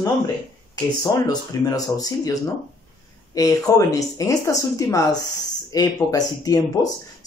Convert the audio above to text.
Nombre, que son los primeros auxilios, ¿no? Jóvenes, en estas últimas épocas y tiempos.